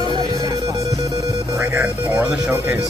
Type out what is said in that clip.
Bring it. More of the showcase.